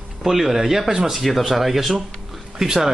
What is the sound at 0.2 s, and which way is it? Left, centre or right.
Speech, centre.